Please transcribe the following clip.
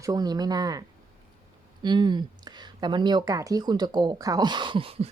ช่วงนี้ไม่น่า แต่มันมีโอกาสที่คุณจะโกหกเขา